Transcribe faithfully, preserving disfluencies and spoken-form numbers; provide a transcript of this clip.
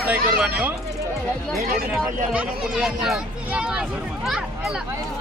નહીં કરવાની હો.